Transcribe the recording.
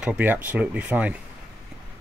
It'll be absolutely fine.